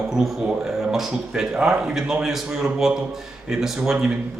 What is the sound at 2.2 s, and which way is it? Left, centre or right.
Speech, centre.